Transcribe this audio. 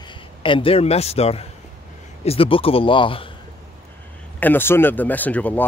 And their masdar is the book of Allah and the sunnah of the Messenger of Allah.